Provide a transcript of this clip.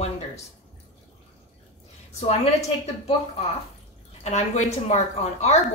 Wonders. So I'm going to take the book off and I'm going to mark on our